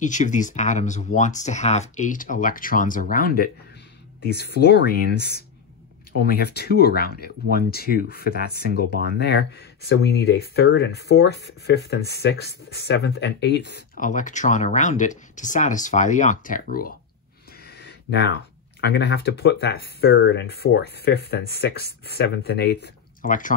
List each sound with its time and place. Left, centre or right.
0.0 s speech: left
17.6 s a sound: left
18.8 s speech: left